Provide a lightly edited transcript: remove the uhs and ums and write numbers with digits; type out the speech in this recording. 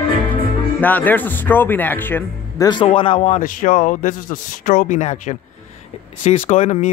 Now there's the strobing action. This is the one I want to show. This is the strobing action. See, it's going to mute.